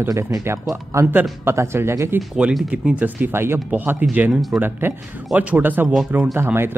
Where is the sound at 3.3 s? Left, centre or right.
Right.